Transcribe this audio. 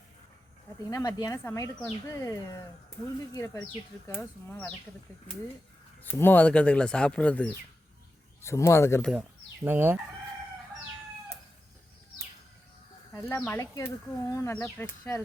பார்த்தீங்கன்னா மத்தியானம் சமையலுக்கு வந்து முருங்கைக்கீரை பறிச்சிட்டு இருக்கோம், சும்மா வதக்கிறதுக்கு. சும்மா வதக்கிறதுக்கு இல்லை, சாப்பிட்றதுக்கு. சும்மா வதக்கிறதுக்கு என்னங்க. நல்லா மலைக்கிறதுக்கும் நல்லா ஃப்ரெஷ்ஷாக.